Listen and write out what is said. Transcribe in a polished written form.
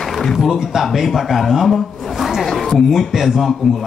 Ele falou que tá bem pra caramba, com muito tesão acumulado.